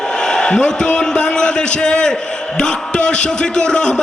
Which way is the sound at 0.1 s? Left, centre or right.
Centre.